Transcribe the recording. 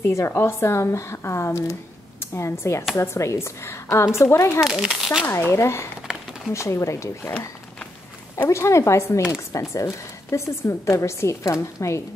These are awesome. And so yeah, so that's what I used. So what I have inside, let me show you what I do here. Every time I buy something expensive, this is the receipt from my